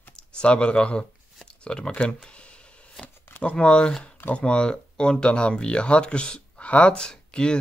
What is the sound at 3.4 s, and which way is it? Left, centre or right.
Speech, left.